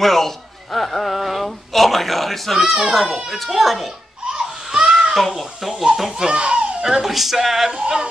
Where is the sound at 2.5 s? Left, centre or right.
Centre.